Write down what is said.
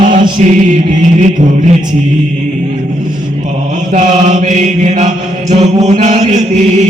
শিবির করেছি। পদ্মা মেঘনা যমুনার তীরে।